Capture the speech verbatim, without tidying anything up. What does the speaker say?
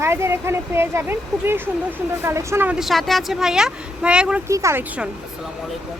ভাইদের এখানে পেয়ে যাবেন খুবই সুন্দর সুন্দর কালেকশন। আমাদের সাথে আছে ভাইয়া। ভাইয়া, এগুলো কি কালেকশন? আসসালামু আলাইকুম।